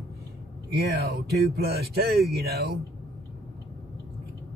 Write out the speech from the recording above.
You know, 2 plus 2, you know.